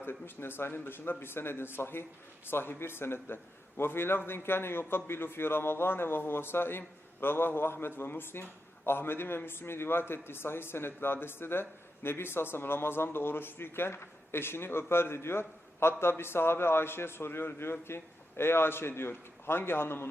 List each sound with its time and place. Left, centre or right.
0.0 s a man's voice: left